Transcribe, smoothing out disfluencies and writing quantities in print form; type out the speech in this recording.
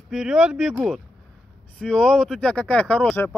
Вперед бегут. Все, вот у тебя какая хорошая.